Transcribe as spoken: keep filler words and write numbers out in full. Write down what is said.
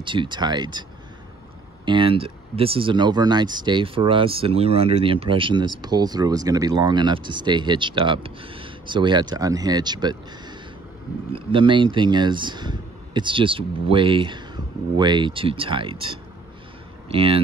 Too tight. And this is an overnight stay for us, and we were under the impression this pull through was gonna be long enough to stay hitched up, so we had to unhitch. But the main thing is it's just way, way too tight. And